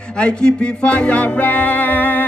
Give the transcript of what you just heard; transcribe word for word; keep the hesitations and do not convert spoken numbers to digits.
I keep it fire.